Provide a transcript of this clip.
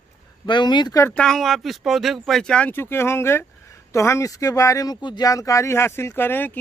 मैं उम्मीद करता हूं आप इस पौधे को पहचान चुके होंगे। तो हम इसके बारे में कुछ जानकारी हासिल करें कि।